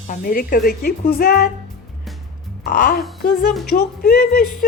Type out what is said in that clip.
Amerika'daki kuzen. Ah kızım, çok büyümüşsün.